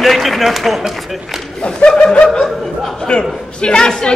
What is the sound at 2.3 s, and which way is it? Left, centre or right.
Speech, centre.